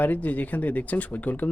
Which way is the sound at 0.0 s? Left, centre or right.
Left.